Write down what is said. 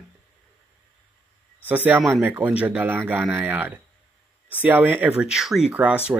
So say a man make $100 and gone a yard. See how in every tree crossroad.